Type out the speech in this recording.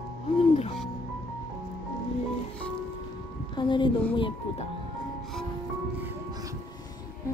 너무 힘들어. 하늘이 너무 예쁘다.